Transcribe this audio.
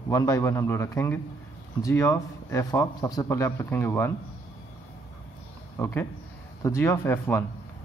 One by one हम लोग रखेंगे। जी of F of, सबसे पहले आप रखेंगे 1, ओके, तो जी of F 1।